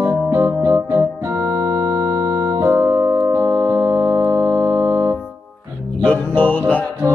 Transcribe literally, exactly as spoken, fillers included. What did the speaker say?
Le monde.